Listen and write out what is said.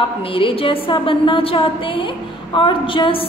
आप मेरे जैसा बनना चाहते हैं, और जस्ट।